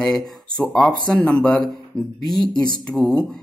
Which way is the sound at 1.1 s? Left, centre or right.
Centre.